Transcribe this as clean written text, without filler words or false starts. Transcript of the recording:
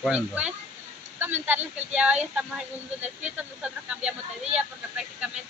Y pues comentarles que el día de hoy estamos en un lunesito, nosotros cambiamos de día porque prácticamente